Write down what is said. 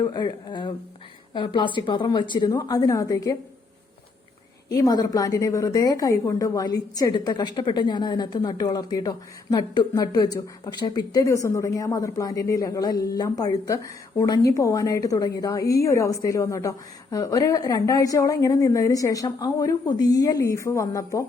Plastic പാത്രം വച്ചിരുന്നു. അതിനകത്തേക്ക് ഈ മദർ പ്ലാന്റിനെ വെറുതെ കൈകൊണ്ട് വലിച്ചെടുത്ത് കഷ്ടപ്പെട്ട് ഞാൻ അതിനകത്ത് നട്ടു വളർത്തിയിട്ടോ നട്ടു വെച്ചു. പക്ഷേ പിറ്റേ ദിവസം തുടങ്ങി ആ മദർ പ്ലാന്റിന്റെ ഇലകളെല്ലാം പഴുത്ത് ഉണങ്ങി പോവാനായിട്ട് തുടങ്ങിയതാ ഈ ഒരു അവസ്ഥയിൽ വന്നു കേട്ടോ. ഒരു രണ്ടാഴ്ചയോളം ഇങ്ങനെ നിന്നതിന് ശേഷം ആ ഒരു പുതിയ ലീഫ് വന്നപ്പോൾ.